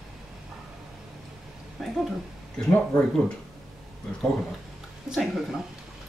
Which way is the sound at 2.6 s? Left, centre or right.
Centre.